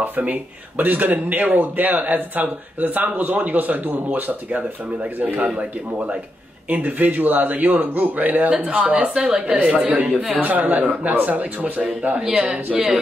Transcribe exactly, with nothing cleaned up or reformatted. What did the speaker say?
For me, but it's gonna narrow down as the time as the time goes on. You're gonna start doing more stuff together. For me, like it's gonna yeah. kind of like get more like individualized. Like you're in a group right now. That's honest. I like that. It's like your, your yeah. I'm trying to like not sound like too much like that. Yeah, yeah, yeah.